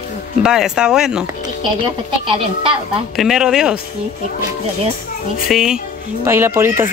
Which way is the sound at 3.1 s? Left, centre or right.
Centre.